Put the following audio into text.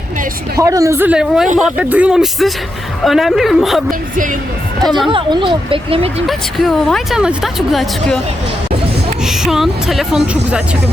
Pardon, özür dilerim. Umarım muhabbet duyulmamıştır. Önemli bir muhabbet. Tamam. Acaba onu beklemediğim Çıkıyor. Vay canına, cidden çok güzel çıkıyor. Şu an telefonu çok güzel çekiyor.